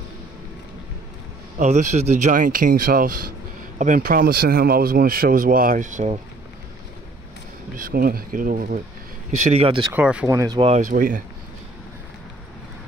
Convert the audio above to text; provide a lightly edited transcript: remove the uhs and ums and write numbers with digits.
Oh, this is the Giant King's house. I've been promising him I was going to show his wife, so I'm just going to get it over with. He said he got this car for one of his wives waiting.